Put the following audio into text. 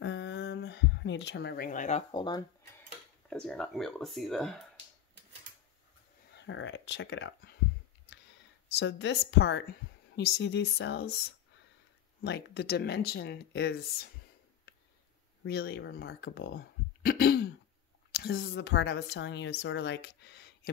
I need to turn my ring light off. Hold on, because you're not gonna be able to see the... All right, check it out. So this part, you see these cells? Like the dimension is really remarkable. This is the part I was telling you is sort of like it